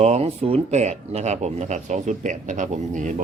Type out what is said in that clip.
208นะครับผมนะครับ208นะครับผมนี่